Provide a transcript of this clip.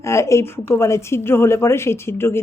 এই ফুটো মানে ছিদ্র হলে পরে সেই ছিদ্র।